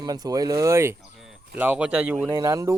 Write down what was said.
มันสวยเลย โอเค เราก็จะอยู่ในนั้นด้วย